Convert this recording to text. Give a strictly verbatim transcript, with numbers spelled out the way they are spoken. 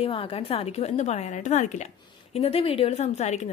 ആകാൻ സാധിക്കും എന്ന് പറയാനായിട്ട് സാധിക്കില്ല. ഇന്നത്തെ വീഡിയോയിൽ സംസാരിക്കുന്നത്.